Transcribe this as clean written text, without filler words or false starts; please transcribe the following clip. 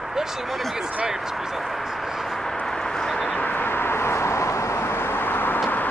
Eventually, one of you gets tired and screws up.